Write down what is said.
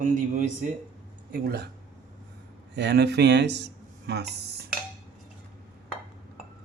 এখন দিব হয়েছে এগুলা, এখানে পেঁয়াজ, মাছ।